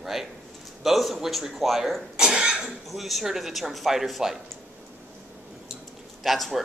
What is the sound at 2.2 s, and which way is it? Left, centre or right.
Speech, centre.